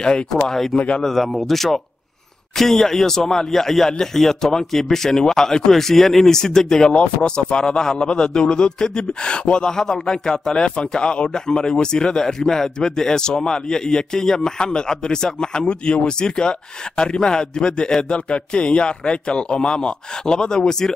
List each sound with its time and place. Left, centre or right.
0.3 s speech: centre
0.7 s a man's voice: left
1.0 s a man's voice: centre